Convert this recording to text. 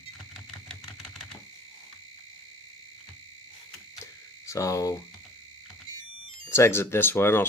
So let's exit this one. I'll